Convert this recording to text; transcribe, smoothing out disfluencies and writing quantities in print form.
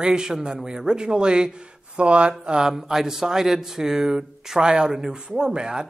Than we originally thought, I decided to try out a new format.